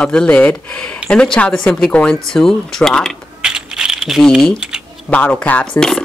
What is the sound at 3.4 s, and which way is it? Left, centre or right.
Mechanisms, centre.